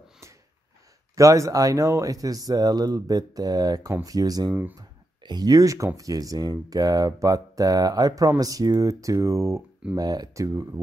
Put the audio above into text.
Guys, I know it is a little bit confusing, huge confusing, but I promise you to